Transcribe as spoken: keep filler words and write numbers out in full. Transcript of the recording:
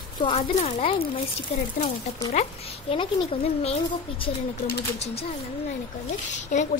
So அதனால இந்த மாதிரி ஸ்டிக்கர் எடுத்து நான் ஒட்ட போகிறேன். எனக்கு இன்றைக்கி வந்து மேங்கோ பிக்சர் எனக்கு ரொம்ப பிடிச்சிருந்துச்சி. அதனால நான் எனக்கு வந்து எனக்கு.